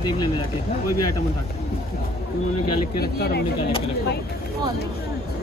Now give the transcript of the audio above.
देख लेना जाके कोई भी आइटम उठा के उन्होंने क्या लिख के रखा और हमने क्या लिख के रखा।